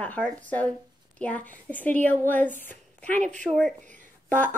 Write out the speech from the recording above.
That hard. So yeah, this video was kind of short, but.